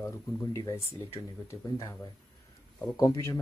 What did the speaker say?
अरू कुन कुन डिभाइस इलेक्ट्रोनिक हो त्यो पनि थाहा भयो। अब कम्प्युटरमा।